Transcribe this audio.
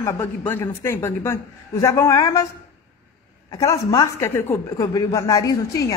Bang bang, não tem bang bang? Usavam armas, aquelas máscaras que cobriam o nariz, não tinha?